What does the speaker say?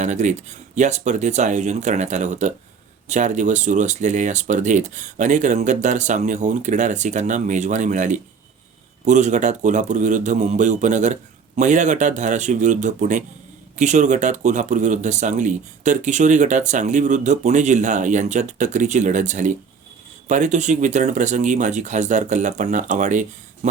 नगरीत या स्पर्धेचं आयोजन करण्यात आलं होतं. 4 दिवस सुरू असलेल्या या स्पर्धेत अनेक रंगतदार सामने होऊन क्रीडा रसिकांना मेजवानी मिळाली. पुरुष गटात कोल्हापूर विरुद्ध मुंबई उपनगर, महिला गटात धाराशिव विरुद्ध पुणे, किशोर गटात कोल्हापूर विरुद्ध सांगली तर किशोरी गटात सांगली विरुद्ध पुणे जिल्हा यांच्यात टकरीची लढत झाली. पारितोषिक वितरण प्रसंगी माजी खासदार कल्लाप्पाण्णा आवाडे.